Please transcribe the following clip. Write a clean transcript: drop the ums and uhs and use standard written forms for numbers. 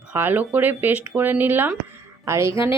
ভালো করে পেস্ট করে নিলাম। আর এখানে